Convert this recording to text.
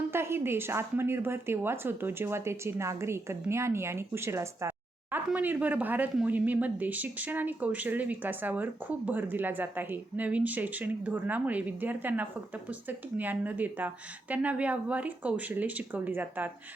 कोणताही देश आत्मनिर्भर तेव्हाच होतो जेव्हा त्याचे नागरिक ज्ञानी आणि कुशल असतात. आत्मनिर्भर भारत मोहिमेमध्ये शिक्षण आणि कौशल्य विकासावर खूप भर दिला जात आहे. नवीन शैक्षणिक धोरणामुळे विद्यार्थ्यांना फक्त पुस्तकी ज्ञान न देता त्यांना व्यावहारिक कौशल्ये शिकवली जातात.